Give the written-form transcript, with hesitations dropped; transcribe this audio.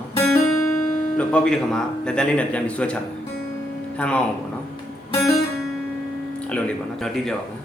လို့ပေါက်ပြီးတဲ့ခါမှာလက်တန်းလေးနဲ့ပြန်ပြီးဆွဲချမယ်ဟမ်းမောင်းအောင်ပေါ့နော်အဲ့လိုလေးပေါ့နော်ကျွန်တော်တီးပြပါမယ်။